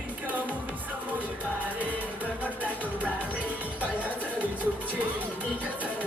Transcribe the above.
ไปหาเธอได้ทุกที่มีแค่เธอ